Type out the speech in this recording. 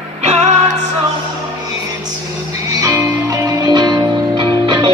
I don't mean to be.